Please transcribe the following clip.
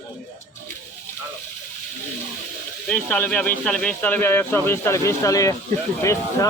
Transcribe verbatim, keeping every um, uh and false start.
પિસ્તાલીસ રૂપિયા, પિસ્તાલીસ, પિસ્તાલીસ રૂપિયા, એકસો પિસ્તાલીસ, પિસ્તાલીસ, પિસ્તાલીસ.